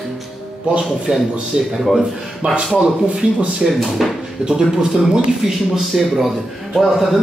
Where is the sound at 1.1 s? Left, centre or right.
Right.